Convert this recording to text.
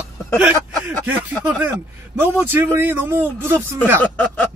개표는 너무 질문이 너무 무섭습니다.